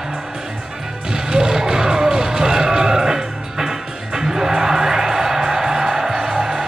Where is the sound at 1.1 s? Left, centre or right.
Right.